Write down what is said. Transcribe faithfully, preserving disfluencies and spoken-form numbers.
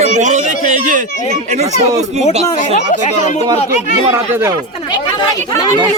বড় দেখে এই যে এনে সবুজ তোমার তোমার হাতে দাও।